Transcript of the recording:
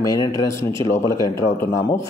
Main entrance నుంచి లోపలికి enter అవుతున్నాము.